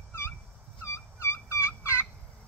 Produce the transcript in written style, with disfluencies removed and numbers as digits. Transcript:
(no speech)